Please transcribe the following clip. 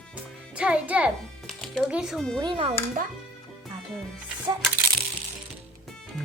자, 이제 여기서 물이 나온다. 하나, 둘, 셋.